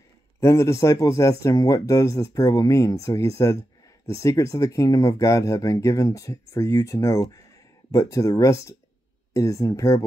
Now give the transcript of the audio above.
Then the disciples asked him, "What does this parable mean?" So he said, "The secrets of the kingdom of God have been given for you to know, but to the rest it is in parables.